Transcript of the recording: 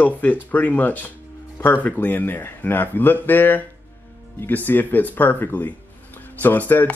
Fits pretty much perfectly in there. Now, if you look there, you can see it fits perfectly. So instead of